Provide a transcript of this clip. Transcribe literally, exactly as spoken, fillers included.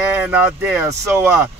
Out there. So uh,